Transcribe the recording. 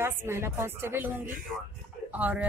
महिला कांस्टेबल होंगी और।